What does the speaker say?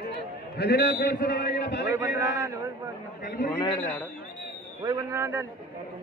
14 ವರ್ಷದ ಒಳಗಿನ ಬಾಲಕಿಯರ ಕಲಬುರಗಿ. ಹೋಗಿ ಬಂದ.